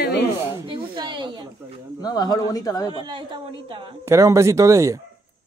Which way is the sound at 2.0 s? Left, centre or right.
Centre.